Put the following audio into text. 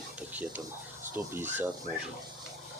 Таке там 150 може.